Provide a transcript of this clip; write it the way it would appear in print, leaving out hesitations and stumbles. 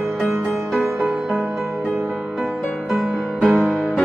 (no speech)